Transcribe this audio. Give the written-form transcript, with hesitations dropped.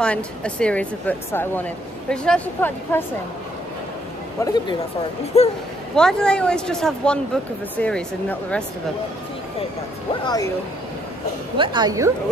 Find a series of books that I wanted, which is actually quite depressing. Why do they keep doing that for? Why do they always just have one book of a series and not the rest of them? What are you? Where are you?